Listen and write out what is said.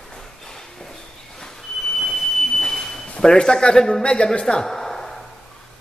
Pero esta casa en un mes ya no está.